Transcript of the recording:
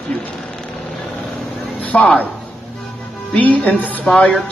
Future. 5, be inspired.